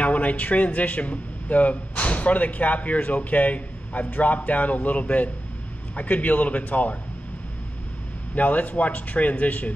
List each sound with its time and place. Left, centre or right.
0.0 s speech: left
8.4 s speech: left